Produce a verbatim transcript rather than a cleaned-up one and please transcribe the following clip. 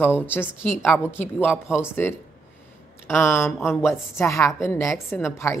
So just keep, I will keep you all posted um, on what's to happen next in the Pisces.